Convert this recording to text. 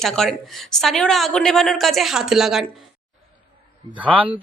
করেন। স্থানীয়রা আগুন নেভানোর কাজে হাত লাগান। ধান।